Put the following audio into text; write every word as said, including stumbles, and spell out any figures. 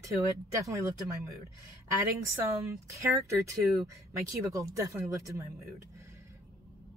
To it definitely lifted my mood. Adding some character to my cubicle definitely lifted my mood.